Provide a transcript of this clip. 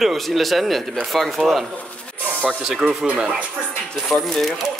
I en lasagne. Det bliver fucking froderen. Fuck, det ser godt ud, mand. Det er fucking lækkert.